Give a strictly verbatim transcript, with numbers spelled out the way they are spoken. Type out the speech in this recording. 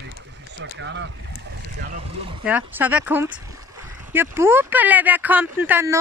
Das ist so ein kleiner, so ein kleiner Wurm. Ja, schau, wer kommt. Ja, Bubele, wer kommt denn da noch?